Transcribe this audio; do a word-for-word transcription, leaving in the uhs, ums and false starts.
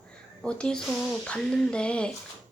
어디서 봤는데.